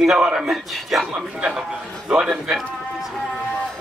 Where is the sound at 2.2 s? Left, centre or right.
Centre.